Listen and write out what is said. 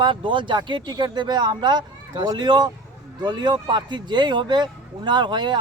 দল যাকে টিকিট দেবে আমরা দলীয় প্রার্থী যেই হবে উনার হয়ে।